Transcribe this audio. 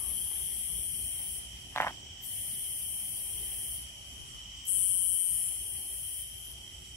(no speech)